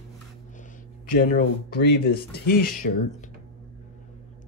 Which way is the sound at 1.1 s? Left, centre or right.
Left.